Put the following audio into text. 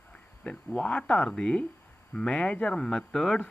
Then what are the major methods